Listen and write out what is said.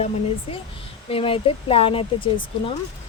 అనేసి మేమైతే ప్లాన్ అయితే చేసుకున్నాం.